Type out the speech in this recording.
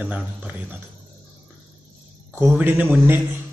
എന്നാണ് പറയുന്നത്. കോവിഡിന് മുന്നേ.